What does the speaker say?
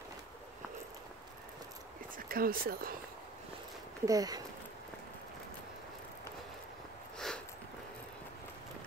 It's a council there.